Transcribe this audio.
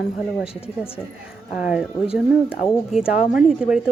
ভালোবাসে, ঠিক আছে। আর ওই জন্য ও গিয়ে যাওয়া মানে দিদির বাড়িতে।